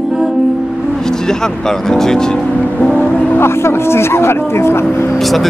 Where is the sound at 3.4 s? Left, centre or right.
Left.